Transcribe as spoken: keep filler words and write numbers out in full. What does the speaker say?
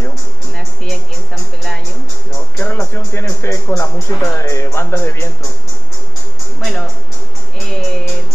Nací aquí en San Pelayo. ¿Qué relación tiene usted con la música de bandas de viento? Bueno, eh,